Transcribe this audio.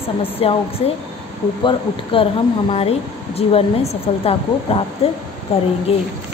समस्याओं से ऊपर उठकर हम हमारे जीवन में सफलता को प्राप्त करेंगे।